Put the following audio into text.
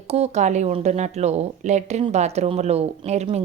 ఎక్కువ ఖాళీ ఉండునట్లు లెట్రిన్ బాత్రూములు నిర్మించారు.